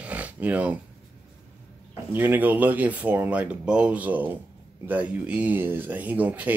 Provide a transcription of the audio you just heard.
You know, you're gonna go looking for him like the bozo that you is, and he gonna